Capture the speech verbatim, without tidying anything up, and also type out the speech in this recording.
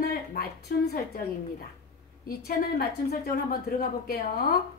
맞춤 설정입니다. 이 채널 맞춤 설정을 한번 들어가 볼게요.